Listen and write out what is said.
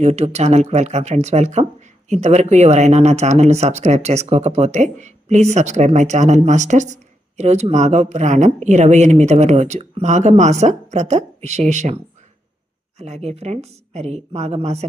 YouTube ఛానల్కి welcome friends, welcome. ఇంతవరకు ఎవరైనా నా ఛానల్ను సబ్స్క్రైబ్ చేసుకోకపోతే please subscribe my channel masters. ఈరోజు మాఘ పురాణం 28వ రోజు, మాఘమాస వ్రత విశేషము. అలాగే ఫ్రెండ్స్, మరి మాఘమాస.